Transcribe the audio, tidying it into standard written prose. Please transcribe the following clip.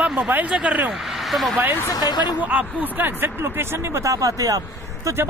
आप मोबाइल से कर रहे हो तो मोबाइल से कई बार वो आपको उसका एग्जैक्ट लोकेशन नहीं बता पाते आप। तो जब